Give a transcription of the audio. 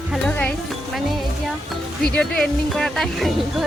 Hello' guys, মানে এতিয়া ভিডিঅ'টো এণ্ডিং কৰা টাইম আহি গ'ল।